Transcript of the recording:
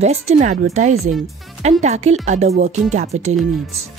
Invest in advertising and tackle other working capital needs.